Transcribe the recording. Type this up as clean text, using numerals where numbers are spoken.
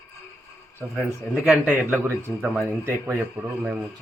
So friends, ఎందుకంటే ఎడ్ల గురించి ఇంత ఎక్కువ ఎప్పుడు మేము.